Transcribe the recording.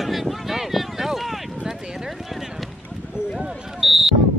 No, no. Is that Xander? No.